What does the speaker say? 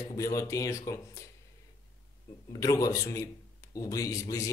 Bilo teško. Drugovi su mi iz blizine.